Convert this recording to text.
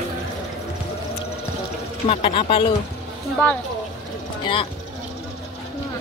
Makan apa lu? Jempol. Enak.